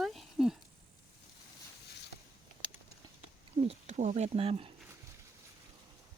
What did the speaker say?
ย นี่ถั่วเวียดนาม